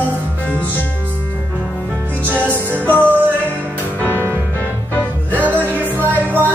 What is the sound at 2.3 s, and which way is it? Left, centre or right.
Music, left.